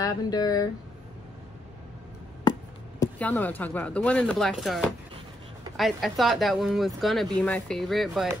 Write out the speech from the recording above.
Lavender. Y'all know what I'm talking about. The one in the black jar. I thought that one was gonna be my favorite, but